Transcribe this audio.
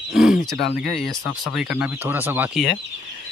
नीचे डाल देंगे। ये साफ सफाई करना भी थोड़ा सा बाकी है।